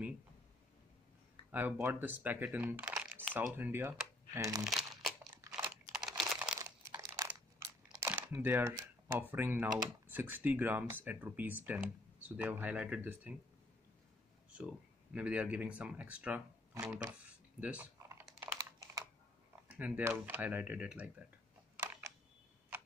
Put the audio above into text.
Me. I have bought this packet in South India and they are offering now 60 grams at rupees 10. So they have highlighted this thing. So maybe they are giving some extra amount of this and they have highlighted it like that.